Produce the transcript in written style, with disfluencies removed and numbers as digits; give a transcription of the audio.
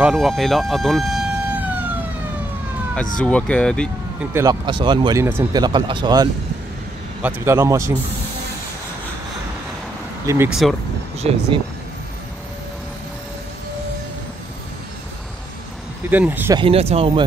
واقيلا أظن الزواكه هذه انطلاق اشغال، معلنة انطلاق الأشغال، غتبدا la machine، les mixeurs جاهزين. إذا الشاحنات ها هما.